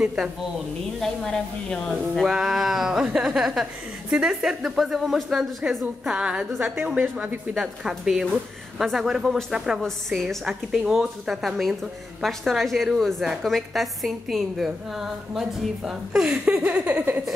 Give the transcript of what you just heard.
Bonita? Vou, linda e maravilhosa. Uau! Se der certo, depois eu vou mostrando os resultados. Até eu mesma vi cuidar do cabelo. Mas agora eu vou mostrar pra vocês. Aqui tem outro tratamento. Pastora Jerusa, como é que tá se sentindo? Ah, uma diva.